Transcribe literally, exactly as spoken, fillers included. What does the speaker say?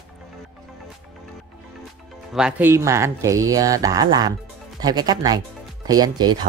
Và khi mà anh chị đã làm theo cái cách này thì anh chị thử.